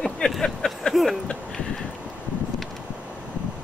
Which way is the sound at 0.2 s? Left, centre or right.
Centre.